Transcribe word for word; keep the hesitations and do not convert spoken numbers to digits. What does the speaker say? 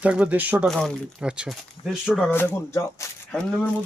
থাকবে দেড়শো টাকা অনলি। আচ্ছা। দেড়শো টাকা। দেখুন, যা হ্যান্ডলুমের মধ্যে।